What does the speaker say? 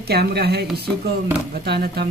Camera है, इसी को बताना था।